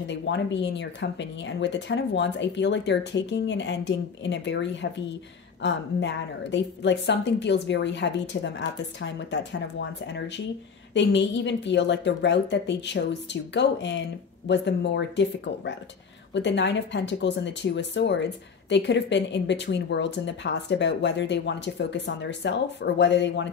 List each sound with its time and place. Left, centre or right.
0.0 s speech: left